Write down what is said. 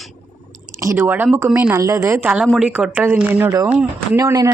இது உடம்புக்குமே நல்லது, தலைமுடி கொட்டுறது நின்றுடும். இன்னொன்று என்ன.